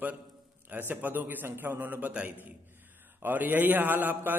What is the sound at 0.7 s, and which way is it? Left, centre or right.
A man's voice, right.